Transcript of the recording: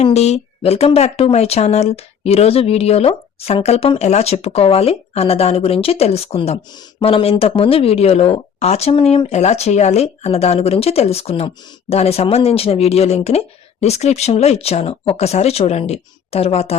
అండి, welcome back to my channel. ఈరోజు వీడియోలో సంకల్పం ఎలా చెప్పుకోవాలి అన్న దాని గురించి తెలుసుకుందాం. మనం ఇంతకుముందు వీడియోలో ఆచమనీయం ఎలా చేయాలి అన్న దాని గురించి తెలుసుకున్నాం. దానికి సంబంధించిన వీడియో లింక్ని డిస్క్రిప్షన్లో ఇచ్చాను, ఒక్కసారి చూడండి. తర్వాత